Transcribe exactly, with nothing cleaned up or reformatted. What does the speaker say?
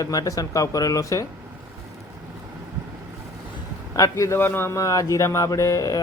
માટે છંટકાવ કરેલો છે. આટલી દવાનો આમાં આ જીરામાં આપણે.